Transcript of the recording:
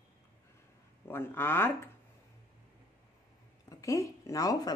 One arc. Okay, now from